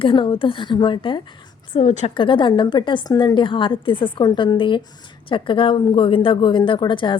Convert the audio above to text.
నవ్వుతుంది అనమాట. సో చక్కగా దండం పెట్టేస్తుందండి, హారతి తీసేసుకుంటుంది, చక్కగా గోవిందా గోవిందా కూడా చేస్తుంది.